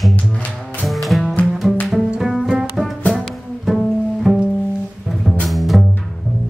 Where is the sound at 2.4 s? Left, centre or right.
Centre.